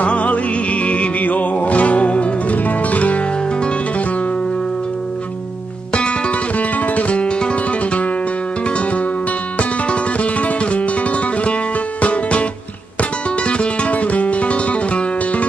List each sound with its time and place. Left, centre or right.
0.0 s music: left
5.9 s music: left
9.6 s music: left